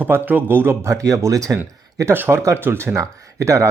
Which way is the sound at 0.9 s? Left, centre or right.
Right.